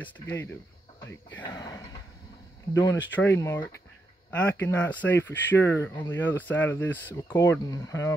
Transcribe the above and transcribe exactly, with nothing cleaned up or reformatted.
Investigative, like doing this trademark, I cannot say for sure on the other side of this recording how.